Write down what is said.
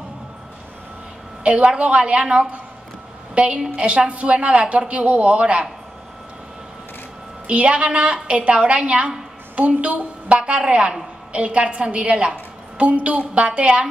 Eduardo Galeanok behin esan zuena datorkigu gogora. Iragana eta oraina puntu bakarrean elkartzen direla. Puntu batean.